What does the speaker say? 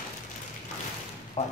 Olha.